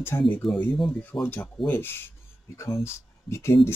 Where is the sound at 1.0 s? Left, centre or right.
Left.